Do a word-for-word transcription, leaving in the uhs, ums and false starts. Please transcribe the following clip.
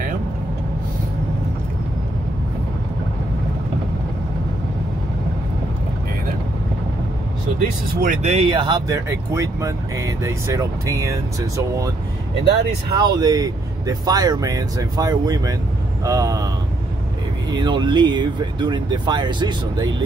And so this is where they have their equipment and they set up tents and so on. And that is how they, the firemen and firewomen, uh, you know, live during the fire season. They live.